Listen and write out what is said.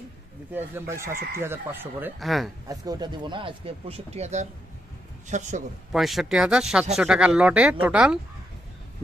দিতে আসলাম ভাই 67,500 করে। হ্যাঁ, আজকে ওটা দিব না, আজকে 65,700 করে। 65,700 টাকার লটে টোটাল।